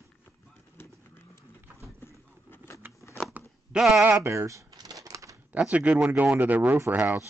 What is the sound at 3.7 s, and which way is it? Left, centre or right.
Speech, centre.